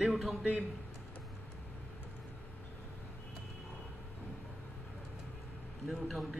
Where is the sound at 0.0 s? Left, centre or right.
Centre.